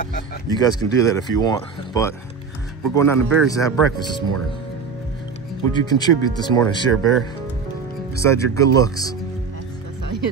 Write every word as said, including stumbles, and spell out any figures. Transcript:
You guys can do that if you want, but we're going down to Barry's to have breakfast this morning. What'd you contribute this morning, Share Bear? Besides your good looks. That's, that's all you.